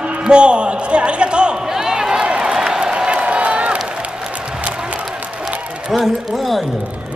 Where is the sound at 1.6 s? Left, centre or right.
Centre.